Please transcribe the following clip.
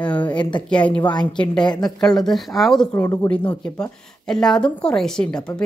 എന്തൊക്കെയാണ് ഇനി വാങ്ങിക്കണ്ടേ എന്നൊക്കെ ഉള്ളത് ആ ഒതുക്കളോട് കൂടി നോക്കിയപ്പോൾ എല്ലാതും കുറേശ്ശെ ഉണ്ട്. അപ്പോൾ.